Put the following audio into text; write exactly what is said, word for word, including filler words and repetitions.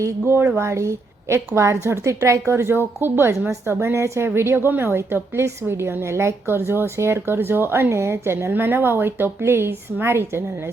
ગોળવાળી. એકવાર ઝડપથી ટ્રાય કરજો, ખૂબ જ મસ્ત બને છે. વિડીયો ગમ્યો હોય તો પ્લીઝ વિડીયોને લાઇક કરજો, શેર કરજો અને ચેનલમાં નવા હોય તો પ્લીઝ મારી ચેનલને.